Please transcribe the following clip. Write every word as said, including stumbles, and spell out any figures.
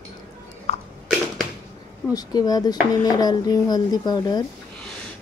उसके बाद उसमें मैं डाल रही हूँ हल्दी पाउडर।